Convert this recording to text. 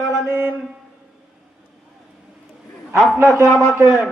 আলামিন আপনাকে আমাকে।